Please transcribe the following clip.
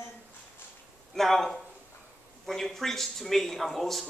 Now, when you preach to me, I'm old school.